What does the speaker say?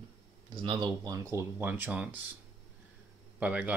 There's another one called One Chance by that guy.